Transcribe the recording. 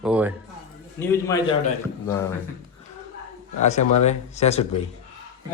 ઓય. ન્યૂઝમાં જાવ ડાયરેક્ટ. ના, આ છે અમારે શેષુભાઈ.